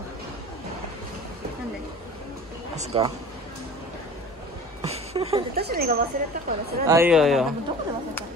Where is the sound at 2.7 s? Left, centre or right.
Centre.